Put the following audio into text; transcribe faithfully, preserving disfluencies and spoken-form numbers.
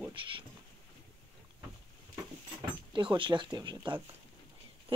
Хочеш? Ти хочеш лягти вже, так?